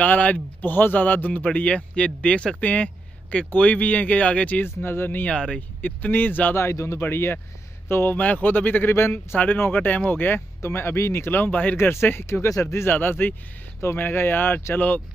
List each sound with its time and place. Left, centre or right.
0.0 s speech: left
4.6 s speech: left
5.2 s speech: centre
5.8 s speech: left
6.5 s speech: left
7.0 s speech: left
8.2 s speech: left
8.9 s speech: left
9.7 s speech: left
10.6 s speech: left
11.2 s speech: left
11.7 s speech: left
12.9 s speech: left